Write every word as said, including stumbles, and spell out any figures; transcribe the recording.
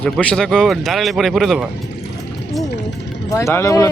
যে বসে থাকো, দাঁড়ালে পরে পড়ে দেবা। দাঁড়ালে বলে।